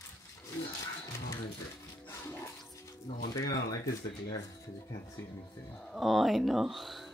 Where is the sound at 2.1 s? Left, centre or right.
Left.